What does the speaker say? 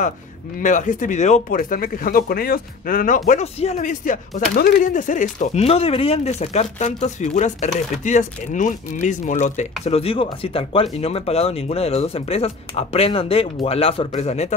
Me bajé este video por estarme quejando con ellos. No, no, no. Bueno, sí, a la bestia. O sea, no deberían de hacer esto. No deberían de sacar tantas figuras repetidas en un mismo lote. Se los digo así tal cual y no me ha pagado ninguna de las dos empresas. Aprendan de Voilà Sorpresa, neta.